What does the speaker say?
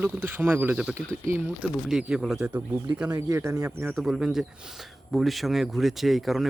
কিন্তু সময় বলে যাবে, কিন্তু এই মুহূর্তে বুবলি এগিয়ে বলা যায়। তো বুবলি কেন এগিয়ে এটা নিয়ে আপনি হয়তো বলবেন যে বুবলির সঙ্গে ঘুরেছে এই কারণে।